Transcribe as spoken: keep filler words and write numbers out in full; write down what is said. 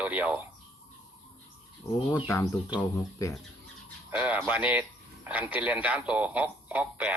ตัวเดียว โอ้ ตามตัวเก่าหกแปด เออบัดนี้คันที่เรียนสามตัวหกหกแปด